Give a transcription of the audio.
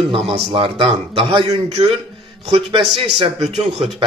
Namazlardan daha yüngül, xütbəsi isə bütün xütbələrdən.